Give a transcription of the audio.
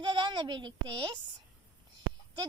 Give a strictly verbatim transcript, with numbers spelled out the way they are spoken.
Dedemle birlikteyiz.